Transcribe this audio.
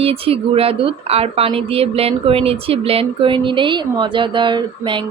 দিয়েছি গুঁড়া দুধ আর পানি দিয়ে ব্লেন্ড করে নিচ্ছি। ব্লেন্ড করে নিলেই মজাদার ম্যাঙ্গো।